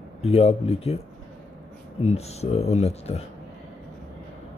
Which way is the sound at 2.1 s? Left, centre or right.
Left.